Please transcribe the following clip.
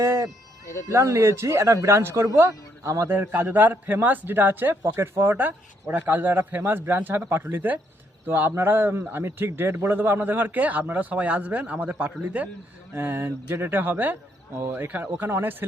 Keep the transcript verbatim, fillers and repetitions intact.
Plan নিয়েছি একটা branch করব। আমাদের কাজুদার ফেমাস যেটা আছে পকেট পরোটা, ওটা কাজুদার একটা ফেমাস ব্রাঞ্চ হবে পাটুলিতে। তো আপনারা, আমি ঠিক ডেট বলে দেবো আপনাদের ঘরকে, আপনারা সবাই আসবেন আমাদের পাটুলিতে, যে ডেটে হবে। ও এখানে ওখানে অনেক।